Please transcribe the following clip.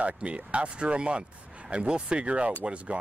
Me after a month and we'll figure out what has gone.